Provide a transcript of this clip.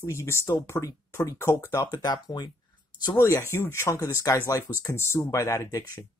He was still pretty coked up at that point. So really a huge chunk of this guy's life was consumed by that addiction.